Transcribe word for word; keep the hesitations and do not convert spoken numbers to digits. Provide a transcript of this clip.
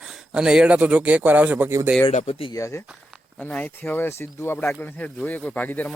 અને એરડા તો જો કે એકવાર આવશે, બાકી બધા એરડા પતી ગયા છે. અને અહીંથી હવે સીધું આપણે આગળ જોઈએ કોઈ ભાગીદાર.